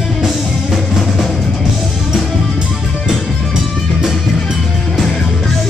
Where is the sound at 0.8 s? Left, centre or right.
Centre.